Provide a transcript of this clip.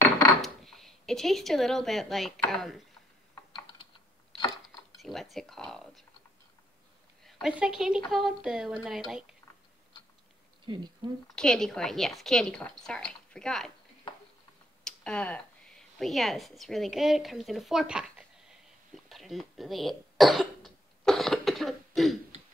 It tastes a little bit like, let's see, what's it called? What's that candy called? The one that I like? Candy corn. Candy corn, yes, candy corn. Sorry, forgot. But yeah, this is really good. It comes in a 4-pack. Put it in the...